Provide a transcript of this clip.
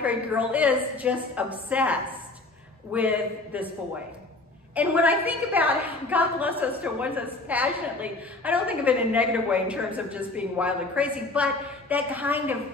Grade girl is just obsessed with this boy. And when I think about how God loves us to want us passionately, I don't think of it in a negative way in terms of just being wild and crazy, but that kind of